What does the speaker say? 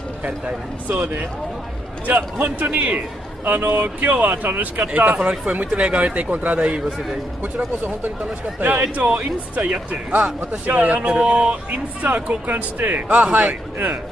帰りたいね。そうね。じゃあ、本当に今日は楽しかった。 Ele tá falando que foi muito legal ele ter encontrado aí vocês aí. こちらこそ本当に楽しかったよ。じゃあ、インスタやってる。あ、私がやってる。じゃあ、インスタ交換して。あ、はい。うん。